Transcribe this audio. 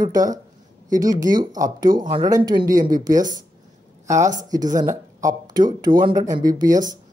It will give up to 120 Mbps as it is an up to 200 Mbps.